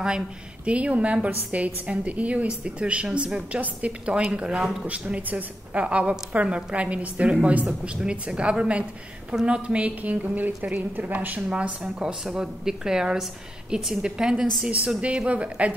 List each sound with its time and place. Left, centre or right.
0.7 s a woman's voice: right
4.8 s a woman's voice: right
11.4 s a woman's voice: right
15.0 s a woman's voice: right